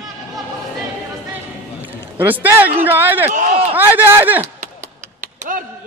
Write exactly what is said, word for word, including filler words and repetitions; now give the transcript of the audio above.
Raztegni ga, ajde! Ajde, ajde!